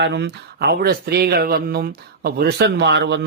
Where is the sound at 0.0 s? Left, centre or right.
Right.